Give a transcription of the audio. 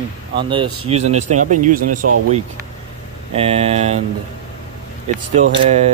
On this, using this thing, I've been using this all week, and it still has.